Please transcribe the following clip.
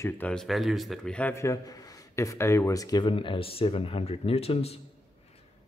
Those values that we have here. FA was given as 700 newtons.